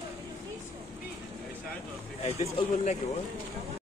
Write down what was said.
Hey, dit is ook wel lekker hoor.